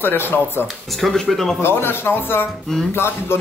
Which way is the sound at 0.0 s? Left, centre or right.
Left.